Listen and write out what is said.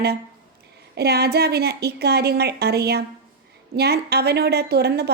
രാജാവിന് ഇക്കാര്യങ്ങൾ അറിയാം. ഞാൻ അവനോട് തുറന്നു.